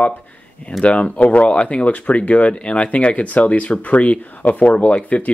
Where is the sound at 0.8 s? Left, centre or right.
Left.